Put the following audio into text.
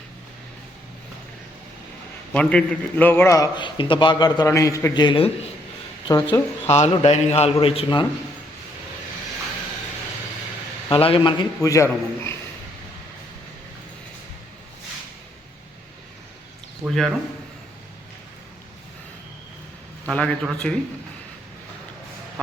120లో కూడా ఇంత బాగా కడతారని ఎక్స్పెక్ట్ చేయలేదు. చూడొచ్చు, hall, dining hall కూడా ఇచ్చున్నారు. అలాగే మనకి పూజా రూమ్ అండి. పూజా రూమ్. అలాగే చూడొచ్చు ఇది.